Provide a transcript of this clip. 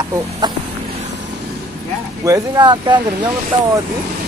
Oh. Ya. Gue sing akeh anggere nyong ketemu.